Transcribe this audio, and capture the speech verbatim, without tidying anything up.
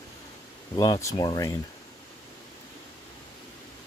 Lots more rain.